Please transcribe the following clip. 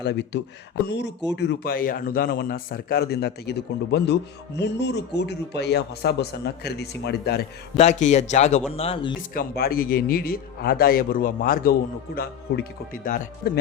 ಸಾಲವಿತ್ತು. 100 ಕೋಟಿ ರೂಪಾಯಿಯ ಅನುದಾನವನ್ನು ಸರ್ಕಾರದಿಂದ ತೆಗೆದುಕೊಂಡು ಬಂದು 300 ಕೋಟಿ ರೂಪಾಯಿಯ ಹೊಸ ಬಸ್ಸನ್ನು ಖರೀದಿಸಿ ಮಾಡಿದ್ದಾರೆ. ಇಲಾಖೆಯ ಜಾಗವನ್ನು ಲೀಸ್ ಕಮ್ ಬಾಡಿಗೆಗೆ ನೀಡಿ ಆದಾಯ ಬರುವ ಮಾರ್ಗವನ್ನು ಕೂಡ ಹುಡುಕಿಕೊಟ್ಟಿದ್ದಾರೆ.